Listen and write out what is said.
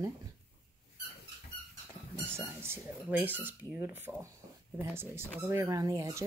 On the side, see that lace is beautiful. It has lace all the way around the edges.